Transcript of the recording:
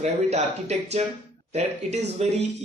Revit architecture, that it is very